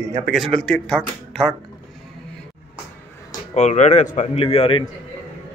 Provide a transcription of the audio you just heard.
यहाँ पे कैसे डलती है, ठाक ठाक। Alright guys, finally we are in.